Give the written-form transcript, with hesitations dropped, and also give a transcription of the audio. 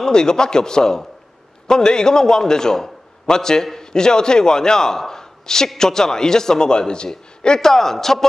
거 이것밖에 없어요. 그럼 내 이것만 구하면 되죠. 맞지? 이제 어떻게 구하냐? 식 줬잖아. 이제 써먹어야 되지. 일단 첫